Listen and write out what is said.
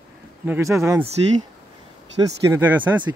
On a réussi à se rendre ici. Puis ça, ce qui est intéressant, c'est